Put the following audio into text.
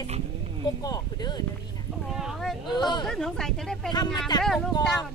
กกอกเด้อนี่นะ โอ้ยโตขึ้นสงสัยจะได้เป็น ทำมาจาก งานเด้อลูกเต้า